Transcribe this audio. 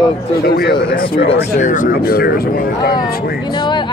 So we have an after hours here upstairs in one of the private suites. You know what?